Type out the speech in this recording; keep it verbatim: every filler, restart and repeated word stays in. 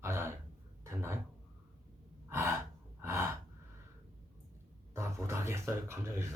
아니, 아니, 됐나요? 아, 아, 나 못하겠어요. 감정이.